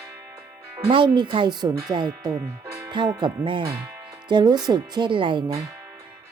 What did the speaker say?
ไม่มีใครสนใจตนเท่ากับแม่ จะรู้สึกเช่นไรนะ